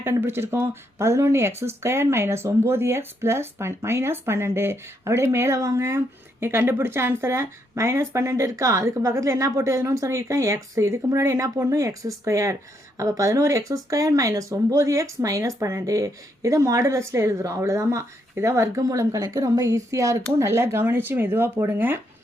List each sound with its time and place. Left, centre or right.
0.0 s speech: right